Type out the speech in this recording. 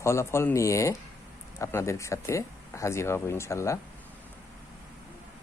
ফলাফল নিয়ে আপনাদের সাথে হাজির হব ইনশাল্লাহ।